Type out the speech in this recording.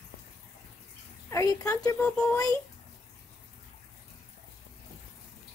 Are you comfortable, boy?